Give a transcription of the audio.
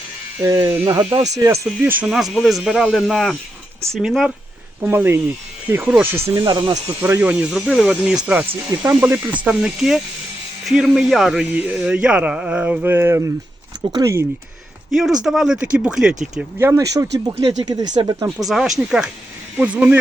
Нагадався я собі, що нас були збирали на семінар по малині. Такий хороший семінар у нас тут в районі зробили в адміністрації. І там були представники фірми Яра в Україні. І роздавали такі буклетики. Я знайшов ті буклетики десь в себе там по загашниках, подзвонив.